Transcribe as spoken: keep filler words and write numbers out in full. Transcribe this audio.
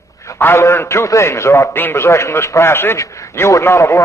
I learned two things about demon possession in this passage you would not have learned.